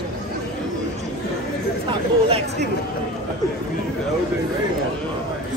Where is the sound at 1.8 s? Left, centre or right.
Right.